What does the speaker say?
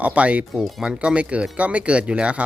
เอาไปปลูกมันก็ไม่เกิดก็ไม่เกิดอยู่แล้วครับ